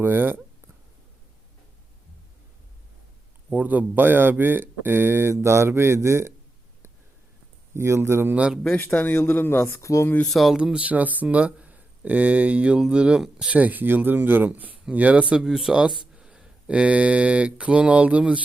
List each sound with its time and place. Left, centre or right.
0.0 s speech: right
3.5 s speech: right
5.3 s speech: right
7.7 s speech: right
8.8 s speech: left
9.6 s speech: left
10.3 s speech: centre
10.6 s speech: right
13.5 s speech: right
15.4 s speech: centre
16.1 s mantra: centre